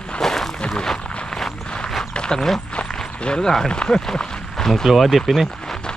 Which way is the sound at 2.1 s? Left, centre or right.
Left.